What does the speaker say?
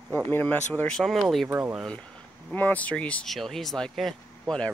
Want me to mess with her, so I'm going to leave her alone. Monster, he's chill. He's like, eh, whatever.